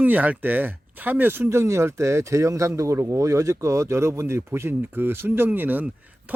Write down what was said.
정리할 때, 참외 순정리 할 때 제 영상도 그러고 여지껏 여러분들이 보신 그 순정리는